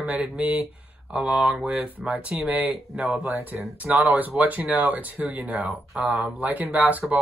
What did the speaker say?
Recommended me along with my teammate, Noah Blanton. It's not always what you know, it's who you know. Like in basketball,